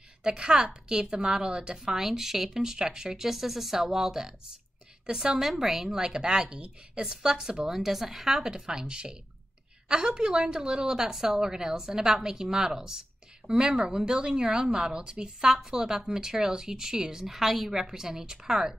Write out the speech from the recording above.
The cup gave the model a defined shape and structure, just as a cell wall does. The cell membrane, like a baggie, is flexible and doesn't have a defined shape. I hope you learned a little about cell organelles and about making models. Remember, when building your own model, to be thoughtful about the materials you choose and how you represent each part.